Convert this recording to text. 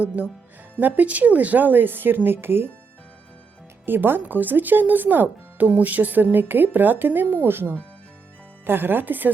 На печі лежали сірники. Іванко, звичайно, знав, тому що сірники брати не можна. Та гратися.